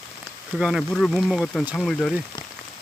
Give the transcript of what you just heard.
그간에 물을 못 먹었던 작물들이.